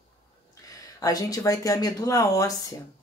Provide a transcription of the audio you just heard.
A gente vai ter a medula óssea.